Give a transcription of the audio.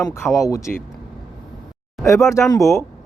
খাওয়া উচিত। এবার জানবো।